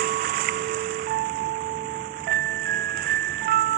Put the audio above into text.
(no speech)